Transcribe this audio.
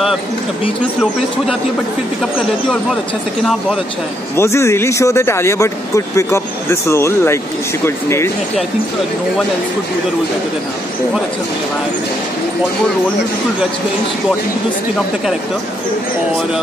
बीच में slow paced हो जाती है, बट फिर पिकअप कर लेती है और बहुत अच्छा, सेकेंड हाफ बहुत अच्छा है। Was you really sure that Alia Bhatt could pick up this role, like she could nail? I think no one else could do the role better than her. बहुत अच्छा रोल निभाया है और वो role में बिल्कुल रच गई। She got into the skin of the character और।